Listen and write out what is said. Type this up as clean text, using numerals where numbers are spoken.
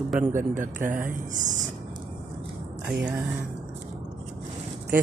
Sobrang ganda, guys. Ayan.